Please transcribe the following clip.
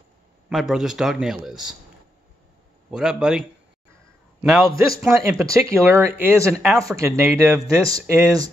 My brother's dog Nail is. What up, buddy? Now, this plant in particular is an African native. This is